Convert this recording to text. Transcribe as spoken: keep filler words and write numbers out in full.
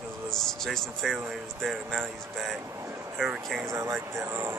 Was Jason Taylor when he was there. Now he's back. Hurricanes, I like the um,